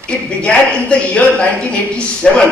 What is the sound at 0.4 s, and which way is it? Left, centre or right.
Speech, centre.